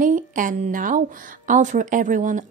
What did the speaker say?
And now I'll throw everyone